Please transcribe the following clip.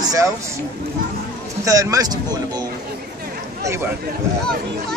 Themselves. Third, most important of all, they won't.